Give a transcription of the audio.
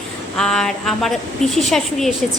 আর আমার পিসি শাশুড়ি এসেছে।